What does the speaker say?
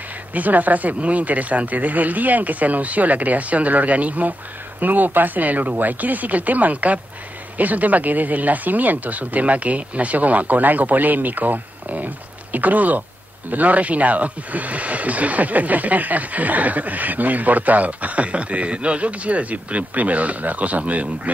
Dice una frase muy interesante: desde el día en que se anunció la creación del organismo, no hubo paz en el Uruguay. Quiere decir que el tema ANCAP es un tema que desde el nacimiento es un tema que nació como con algo polémico y crudo, pero no refinado. Ni importado. No, yo quisiera decir primero las cosas.